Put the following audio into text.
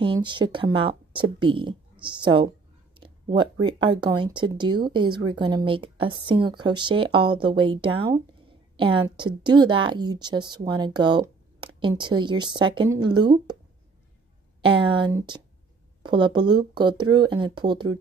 Chain should come out to be. So what we are going to do is we're going to make a single crochet all the way down, and to do that you just want to go into your second loop and pull up a loop, go through, and then pull through.